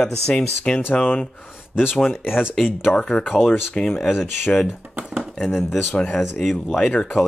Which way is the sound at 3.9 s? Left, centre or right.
Centre.